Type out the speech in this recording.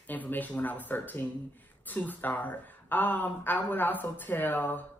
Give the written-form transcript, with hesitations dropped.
Information when I was 13 to start. I would also tell